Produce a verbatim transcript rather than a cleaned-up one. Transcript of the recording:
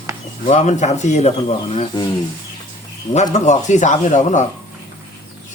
ว่ามันสามสี่แล้วเพิ่นบอกนะ อืม วัดมันออกสี่สามอยู่ดอกมันออก